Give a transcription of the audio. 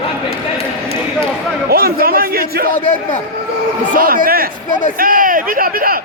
Oğlum zaman geçiyor. Müsaade etme. Müsaade etme çiftlemesine. Hey, bir daha bir daha.